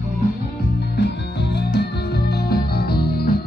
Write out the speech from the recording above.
(no speech)